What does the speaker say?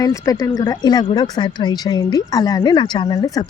పెట్టాను కూడా, ఇలా కూడా ఒకసారి ట్రై చేయండి. అలానే నా ఛానల్ని.